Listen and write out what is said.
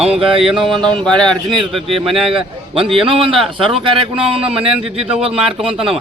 ಅವಂಗ ಏನೋ ಒಂದು ಅವ್ನ ಬಾಳೆ ಅಡ್ಚಣೆ ಇರ್ತೈತಿ. ಮನ್ಯಾಗ ಒಂದು ಏನೋ ಒಂದು ಸರ್ವ ಕಾರ್ಯಕ್ಕೂ ಅವನ ಮನೆಯಿಂದ ಇದ್ದಿದ್ದ ಹೋದ್ ಮಾರಿ ತೊಗೊಂತಾನವ.